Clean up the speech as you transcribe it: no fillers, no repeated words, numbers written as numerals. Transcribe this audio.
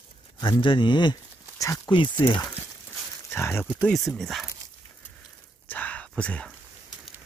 완전히 찾고 있어요. 자, 여기 또 있습니다. 자, 보세요.